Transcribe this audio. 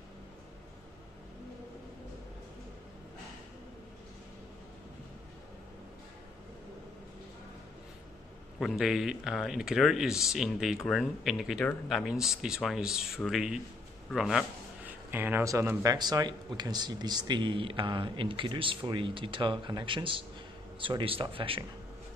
When the indicator is in the green indicator, that means this one is fully run up. And also on the back side, we can see this the indicators for the data connections. It's already start flashing.